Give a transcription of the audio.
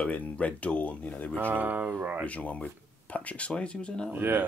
In Red Dawn, you know, the original one with Patrick Swayze was in that, wasn't he?